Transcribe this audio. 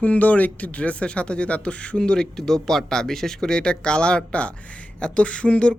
সুন্দর একটি ড্রেসের সাথে যদি এত সুন্দর একটি দোপাট্টা, বিশেষ করে এটা কালারটা এত সুন্দর।